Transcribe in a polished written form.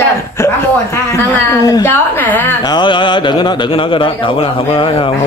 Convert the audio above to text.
Bà mua người ta ăn thịt chó nè. Thôi đừng có nói cái đó, đâu có không có nói, không.